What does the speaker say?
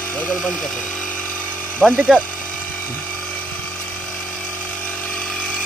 बंद कर। बंद कर।